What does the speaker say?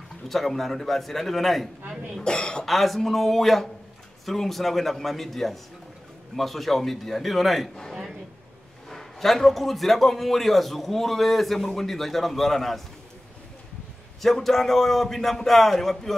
Ndotsvaka munhu anondibatsira, ndizvonai? Asi munouya through musina kuenda kumamedias, kumasocial media, ndizvonai? Chandinokurudzira kwamuri vazukuru vese muri kundinzwa chitaura muzuva ranhasi, chekutanga, wauya wapinda mudare, wapiwa.